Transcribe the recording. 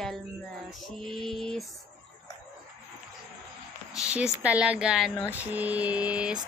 She's talaga, no, she's.